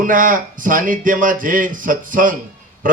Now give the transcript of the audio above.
સાનિધ્યમાં જે સત્સંગ.